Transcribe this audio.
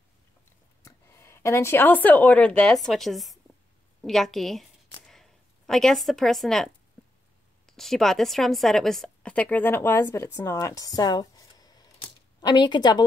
And then she also ordered this, which is yucky. I guess the person that she bought this from said it was thicker than it was, but it's not. So, I mean, you could double